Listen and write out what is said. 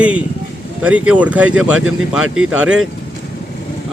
તરીકે ઓળખાય છે ભાજપની પાર્ટી, તારે.